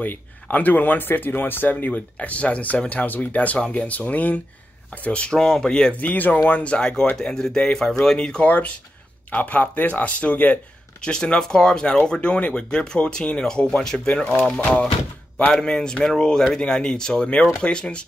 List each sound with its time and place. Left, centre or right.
0.0 s speech: left
1.9 s speech: left
5.9 s speech: left
6.6 s speech: left
11.0 s speech: centre
14.0 s speech: left
15.6 s speech: centre